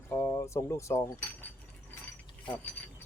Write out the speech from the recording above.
พอส่งลูกซอง ครับ